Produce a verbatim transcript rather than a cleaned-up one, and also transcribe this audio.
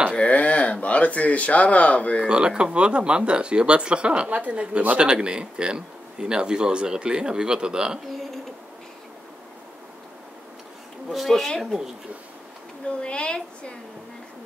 כן, בארץ היא שרה ו... כל הכבוד, אמנדה, שיהיה בהצלחה. מה תנגני שם? ומה תנגני? כן. הנה אביבה עוזרת לי, אביבה תודה. Восточная музыка. דואט שאנחנו.